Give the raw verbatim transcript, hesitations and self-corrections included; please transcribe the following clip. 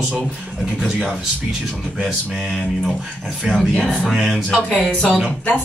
Also, again, because you have the speeches from the best man, you know, and family and friends. And, Okay, so you know? That's.